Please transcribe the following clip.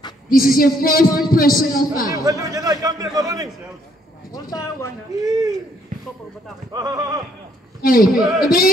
This is your fourth personal foul. Sorry. Number